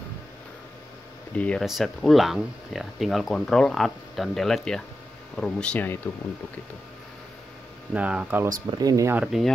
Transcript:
di reset ulang ya, tinggal kontrol alt dan delete ya, rumusnya itu untuk itu. Nah, kalau seperti ini artinya